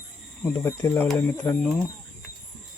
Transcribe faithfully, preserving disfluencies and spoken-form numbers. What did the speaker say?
उदबत्ती लावल्या मित्रांनो.